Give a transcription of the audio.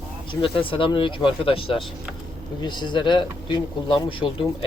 Cümleten selamünaleyküm arkadaşlar. Bugün sizlere dün kullanmış olduğum